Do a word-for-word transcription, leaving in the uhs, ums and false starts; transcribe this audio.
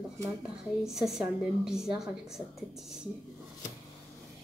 Normal, pareil. Ça, c'est un homme bizarre avec sa tête ici.